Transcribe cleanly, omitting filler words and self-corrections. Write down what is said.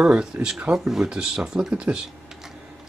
Earth is covered with this stuff. Look at this.